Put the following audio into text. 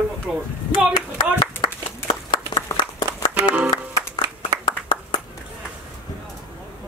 Close.